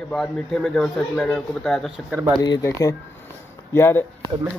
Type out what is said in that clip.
के बाद मीठे में जो सा मैंने आपको बताया था शक्करबारी, ये देखें यार। मैं।